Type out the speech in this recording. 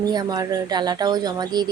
আমি আমার ডালাটাও জমা দিয়ে।